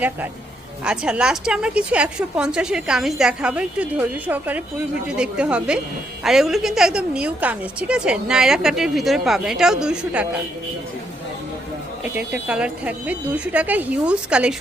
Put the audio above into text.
কাট। আচ্ছা, লাস্টে আমরা কিছু 150-এর কামিজ দেখাবো, একটু ধৈর্য সহকারে পুরো ভিডিও দেখতে হবে। আর এগুলো কিন্তু একদম নিউ কামিজ, ঠিক আছে? নায়রা কাটের ভিতরে পাবেন, এটাও 200 টাকা। এটা একটা কালার থাকবে, 200 টাকা, হিউজ কালেকশন।